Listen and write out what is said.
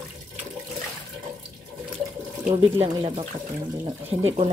Tubig lang ilaba ko to. Hindi ko.